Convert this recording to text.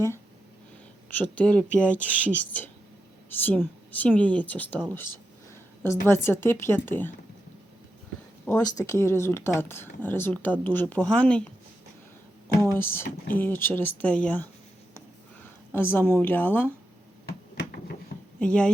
4, 5, 6, 7. 7 яєць осталося. З 25. Ось такий результат. Результат дуже поганий. Ось, і через те я замовляла.